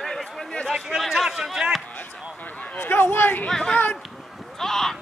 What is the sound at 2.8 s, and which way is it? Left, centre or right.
Speech, left.